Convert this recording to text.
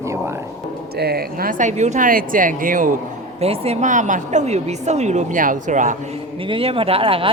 မြင်ပါတယ်။အဲငါစိုက်ပျိုးထားတဲ့ကြံခင်းကိုဘယ်စင်မမှနှုတ်ယူပြီးစုပ်ယူလို့မရဘူးဆိုတာနေမြဲမြဲမှဒါအဲ့ဒါငါ။